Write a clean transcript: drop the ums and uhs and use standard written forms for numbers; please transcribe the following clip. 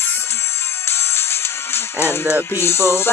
And the people.